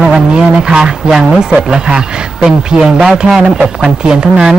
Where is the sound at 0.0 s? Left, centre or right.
Centre.